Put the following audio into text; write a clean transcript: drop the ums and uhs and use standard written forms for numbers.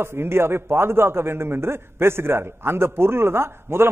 Of இந்தியாவை பாதுகாக்க வேண்டும் என்று பேசுகிறார்கள். அந்த பொருள்ல தான் முதலமைச்சர்.